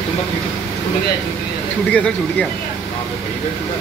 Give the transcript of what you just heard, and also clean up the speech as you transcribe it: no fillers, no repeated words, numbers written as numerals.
तुम मत खींचो। छूट गया, छूट गया। छूट गया सर, छूट गया। हाँ तो वही।